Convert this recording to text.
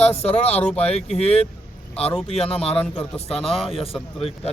सरळ आरोप आहे की हे आरोपी यांना मारहाण करत असताना या संत्रित.